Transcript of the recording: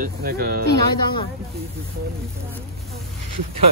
那个自己拿一张啊。对。